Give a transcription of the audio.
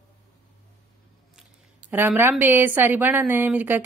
राम राम बे सारी बाहणां ने, मेरी काकी।